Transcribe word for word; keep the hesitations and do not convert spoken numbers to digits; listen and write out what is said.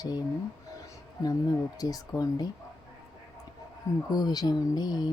చేయము, నమ్మి బుక్ చేసుకోండి. ఇంకో విషయం అండి.